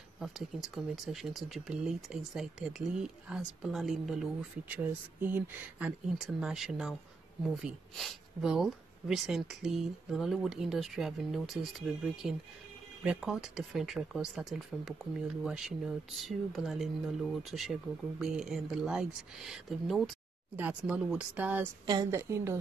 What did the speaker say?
Have taken to comment section to jubilate excitedly as Bolanle Ninalowo features in an international movie. Well, recently, the Nollywood industry have been noticed to be breaking different records, starting from Bukunmi Oluwasina to Bolanle Ninalowo to Segun Ogungbe and the likes. They've noticed that Nollywood stars and the industry.